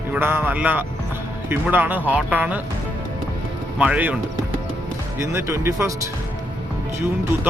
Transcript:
ഇവിടെ നല്ല ഹ്യൂമിഡാണ്, ഹോട്ടാണ്, മഴയുണ്ട്. ഇന്ന് 21 June.